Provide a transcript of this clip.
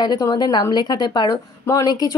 চাইলে তোমাদের নাম লেখাতে পারো বা অনেক কিছু।